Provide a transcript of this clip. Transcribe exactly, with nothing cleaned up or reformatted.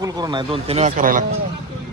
फुल करून नाही, दोन तीन वेळा करायला लागतं.